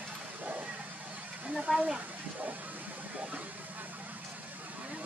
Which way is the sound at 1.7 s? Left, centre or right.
Right.